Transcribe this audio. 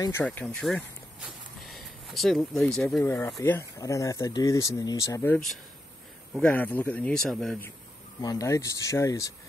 Track comes through. I see these everywhere up here. I don't know if they do this in the new suburbs. We'll go and have a look at the new suburbs one day just to show you.